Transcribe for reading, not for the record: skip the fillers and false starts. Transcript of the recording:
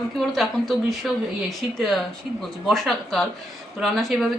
কি বলতো, এখন তো গ্রীষ্ম, শীত শীত বলছি, বর্ষাকাল, তো রান্না সেইভাবে।